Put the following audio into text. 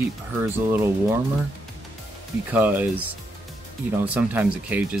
Keep hers a little warmer because, you know, sometimes the cages